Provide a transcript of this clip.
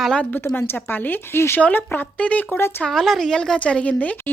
చాలా అద్భుతం అని చెప్పాలి. ఈ షోలో ప్రతిదీ కూడా చాలా రియల్ గా జరిగింది. ఈ